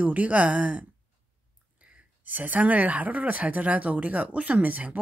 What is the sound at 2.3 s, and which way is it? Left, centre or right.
Speech, right.